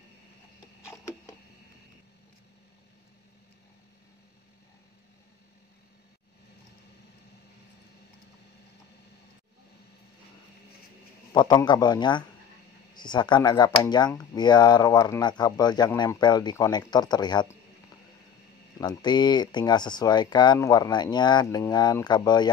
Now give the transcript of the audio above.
Potong kabelnya, sisakan agak panjang biar warna kabel yang nempel di konektor terlihat. Nanti tinggal sesuaikan warnanya dengan kabel yang